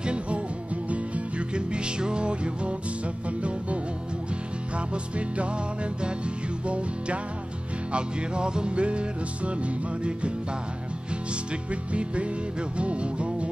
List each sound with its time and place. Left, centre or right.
0.0 s music: right
11.7 s music: right